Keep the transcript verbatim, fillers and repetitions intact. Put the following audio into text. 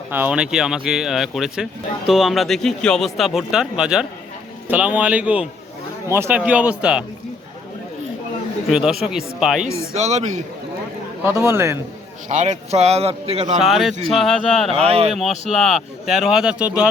অনেকে আমাকে আহ, করেছে। তো আমরা দেখি কি অবস্থা ভুট্টার বাজার। সালামু আলাইকুম, মশলার কি অবস্থা? প্রিয় দর্শক, স্পাইস কত বললেন? সাড়ে ছয় হাজার টাকা দাম। সাড়ে ছয় হাজার। হাই রে মশলা, তেরো হাজার চোদ্দ।